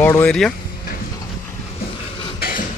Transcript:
বড় এরিয়া।